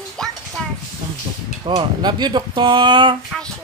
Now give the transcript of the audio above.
Doctor. Oh, doktor. Love you, doktor.